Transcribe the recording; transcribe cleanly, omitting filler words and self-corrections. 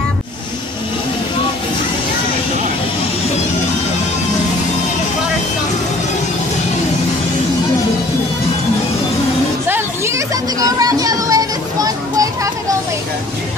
You guys have to go around the other way. This one way traffic only.